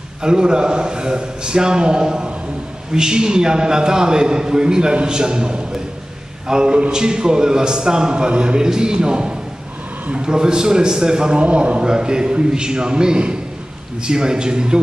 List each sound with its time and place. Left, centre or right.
0.2 s a man's voice: right
11.4 s a man's voice: right
11.9 s a man's voice: centre